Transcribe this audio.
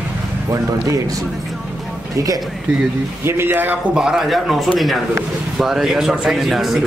128 GB, ठीक है। ठीक है जी। ये मिल जाएगा आपको 12,999 रुपये। 12,999।